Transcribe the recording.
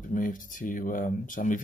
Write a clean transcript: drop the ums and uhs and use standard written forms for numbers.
Moved to so I'm moving.